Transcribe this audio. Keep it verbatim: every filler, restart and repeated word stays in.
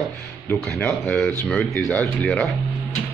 دوك هنا آه، سمعوا الازعاج اللي راه.